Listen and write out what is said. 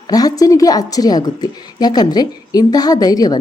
ರಾಜನಿಗೆ ಅಚ್ಚರಿ ಆಗುತ್ತೆ, ಯಾಕಂದ್ರೆ ಇಂತಹ ಧೈರ್ಯವನ್ನು.